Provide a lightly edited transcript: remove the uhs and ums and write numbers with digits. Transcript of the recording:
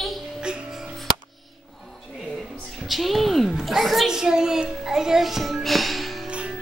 James. I will show you. I will show you.